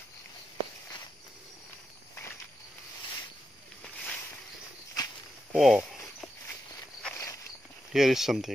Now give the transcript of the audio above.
Oh, here is something.